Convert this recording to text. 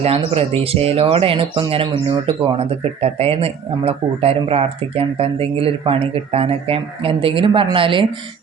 എന്ന് പ്രതീക്ഷയിലോടെയാണ് ഇപ്പം ഇങ്ങനെ മുന്നോട്ട് പോണത്. കിട്ടട്ടെ എന്ന് നമ്മളെ കൂട്ടുകാരും പ്രാർത്ഥിക്കാൻ കേട്ടോ. എന്തെങ്കിലും ഒരു പണി കിട്ടാനൊക്കെ എന്തെങ്കിലും പറഞ്ഞാൽ.